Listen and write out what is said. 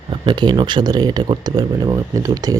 আপনাকে এই নকশা দ্বারাই এটা করতে পারবেন এবং আপনি দূর থেকে।